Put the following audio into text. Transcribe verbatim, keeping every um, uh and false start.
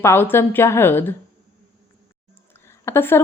पाव चमचा हळद. आता सर्व.